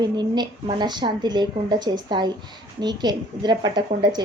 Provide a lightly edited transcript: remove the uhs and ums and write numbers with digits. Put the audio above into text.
నిన్నే మనశ్శాంతి లేకుండా చేస్తాయి. నీకే నిద్రపట్టకుండా.